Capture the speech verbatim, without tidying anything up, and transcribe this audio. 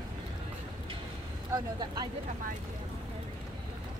Oh no, that I did have my idea.